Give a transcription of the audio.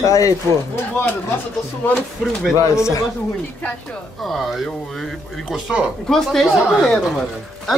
Aí, pô. Vambora. Nossa, eu tô suando frio, velho. Vai, tá um negócio ruim. O que você achou? Ah, ele encostou? Encostei só doendo, mano.